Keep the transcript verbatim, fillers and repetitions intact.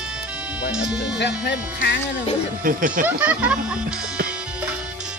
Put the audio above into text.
វាយអត់ទៅ ធ្លាក់ភ្នែកមួយខាងហ្នឹង។